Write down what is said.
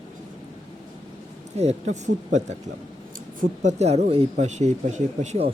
এই একটা ফুটপাত আঁকলাম। ফুটপাতে আরও এই পাশে, এই পাশে, এই পাশে।